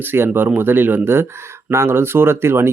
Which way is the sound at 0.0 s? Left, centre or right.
Right.